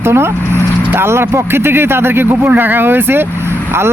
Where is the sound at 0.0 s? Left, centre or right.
Right.